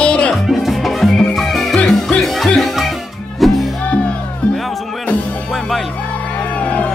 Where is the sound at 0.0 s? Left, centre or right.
Left.